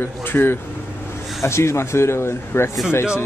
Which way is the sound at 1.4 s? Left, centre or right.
Left.